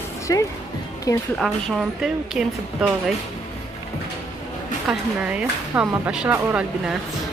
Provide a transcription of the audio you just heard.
شتي كاين في ال argenté وكاين في ال doré. بقى هنايا هما ب10 اورو البنات.